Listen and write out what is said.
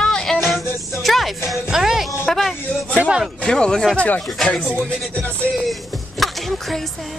And drive. All right, bye-bye. People are looking at you like you're crazy. I am crazy.